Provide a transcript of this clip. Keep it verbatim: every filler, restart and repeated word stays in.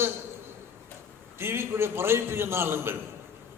T V കൂടി പറയിപ്പിക്കുന്ന ആളും വരും.